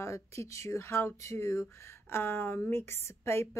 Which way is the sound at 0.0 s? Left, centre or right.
Left.